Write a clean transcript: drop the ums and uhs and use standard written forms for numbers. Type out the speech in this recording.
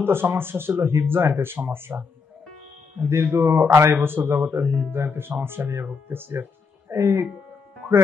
তো সমস্যা ছিল হিপ জয়েন্টের সমস্যা। দীর্ঘ 2.5 বছর যাবত আমি হিপ জয়েন্টের সমস্যা নিয়ে ভুগতেছি। এই।